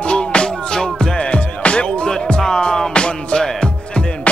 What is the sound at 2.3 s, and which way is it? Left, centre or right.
Music, left.